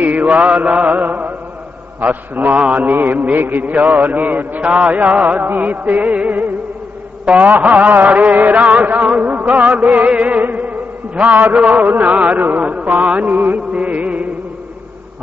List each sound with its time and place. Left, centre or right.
0.0 s mantra: right
13.6 s music: right